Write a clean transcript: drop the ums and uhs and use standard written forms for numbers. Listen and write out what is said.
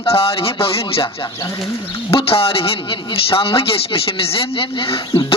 Tarihi boyunca bu tarihin şanlı geçmişimizin.